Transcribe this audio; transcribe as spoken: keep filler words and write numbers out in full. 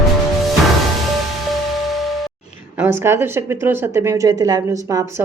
નમસ્કાર દર્શક મિત્રો, સત્યમેવ જયતે લાઈવ ન્યૂઝમાં આપ.